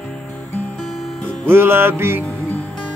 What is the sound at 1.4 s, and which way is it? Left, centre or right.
Music, right.